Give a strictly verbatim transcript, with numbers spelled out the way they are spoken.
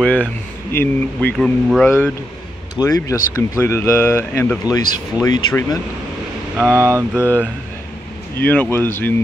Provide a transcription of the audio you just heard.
We're in Wigram Road, Glebe, just completed a end of lease flea treatment. Uh, the unit was in